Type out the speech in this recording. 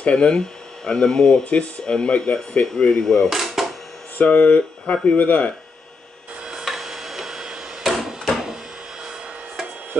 Tenon and the mortise and make that fit really well. So happy with that. So